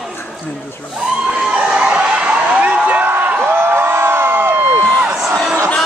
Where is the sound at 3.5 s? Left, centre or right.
Right.